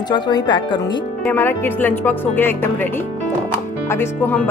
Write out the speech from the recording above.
Lunch box में ही pack करूँगी। ये हमारा kids lunch box हो गया एकदम रेडी। अब इसको हम